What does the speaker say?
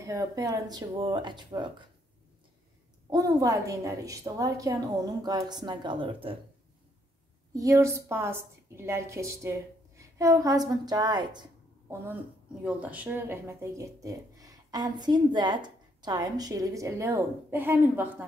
Her parents were at work. Onun valideynləri işdə olarkən o onun qayğısına qalırdı. Years passed, illər keçdi. Her husband died. Onun yoldaşı rəhmətə getdi. And since that time she lived alone. Və həmin vaxtdan.